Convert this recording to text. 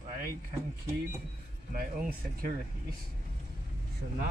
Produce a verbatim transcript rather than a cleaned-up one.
I can keep my own securities. So now.